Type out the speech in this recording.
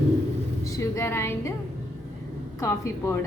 Sugar and coffee powder.